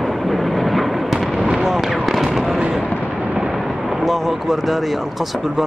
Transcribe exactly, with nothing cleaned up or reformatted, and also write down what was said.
الله أكبر داريا، الله أكبر داريا، القصف بالبر.